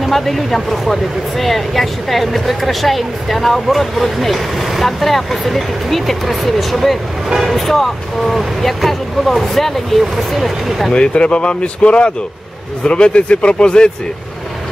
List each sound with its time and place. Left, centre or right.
0.0 s speech: centre
10.9 s speech: left